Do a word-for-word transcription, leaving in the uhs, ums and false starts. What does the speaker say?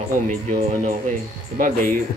Ako medyo ano ako eh. Sabagay,